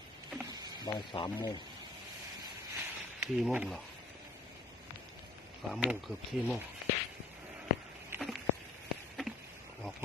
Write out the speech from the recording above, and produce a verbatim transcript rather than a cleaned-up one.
บ่ายสามโมง สี่โมงเหรอ สามโมงเกือบสี่โมง ออก